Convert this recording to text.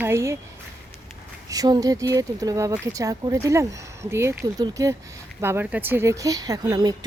খাইয়ে সন্ধে দিয়ে তুলতুলের বাবাকে চা করে দিলাম, দিয়ে তুলতুলকে বাবার কাছে রেখে এখন আমি একটু।